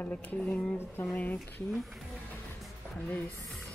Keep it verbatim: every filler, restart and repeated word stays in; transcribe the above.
Olha que lindo também aqui. Olha esse.